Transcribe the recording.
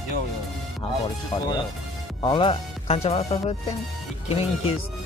Yo'q. Ha, qolish holi yo'q. Holi qancha vaqt vafot etgan? 2200.